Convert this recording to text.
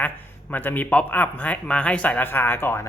มันจะมี pop-up ให้มาให้ใส่ราคาก่อน